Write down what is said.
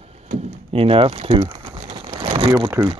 enough to be able to